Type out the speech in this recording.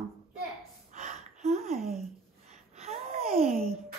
This. Hi. Hi.